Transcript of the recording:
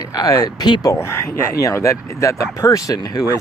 People, you know, that the person who